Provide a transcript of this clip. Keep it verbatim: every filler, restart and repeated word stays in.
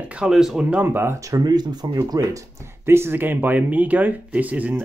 Colours or number to remove them from your grid. This is a game by Amigo. This is in